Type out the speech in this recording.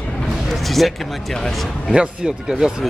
C'est ça qui m'intéresse. Merci en tout cas, merci.